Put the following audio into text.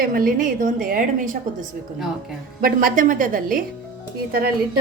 ಟೈಮಲ್ಲಿನೇ ಇದೊಂದು 2 ನಿಮಿಷ ಕುದಿಸ್ಬೇಕು. ಬಟ್ ಮಧ್ಯ ಮಧ್ಯದಲ್ಲಿ ಈ ಥರ ಲಿಡ್.